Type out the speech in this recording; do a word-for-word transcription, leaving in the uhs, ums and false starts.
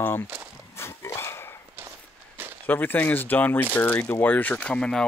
Um, so everything is done, reburied. The wires are coming out.